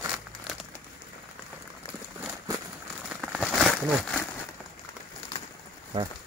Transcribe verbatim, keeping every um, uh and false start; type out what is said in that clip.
Ano? Ha?